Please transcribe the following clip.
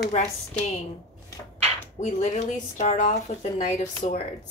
Interesting. We literally start off with the Knight of Swords.